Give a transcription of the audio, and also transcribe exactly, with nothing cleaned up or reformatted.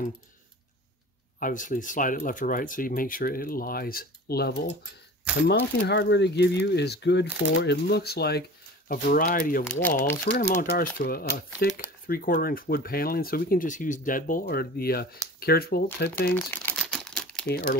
Obviously slide it left or right so you make sure it lies level. The mounting hardware they give you is good for, it looks like, a variety of walls. We're gonna mount ours to a, a thick three quarter inch wood paneling, so we can just use deadbolt or the uh, carriage bolt type things, or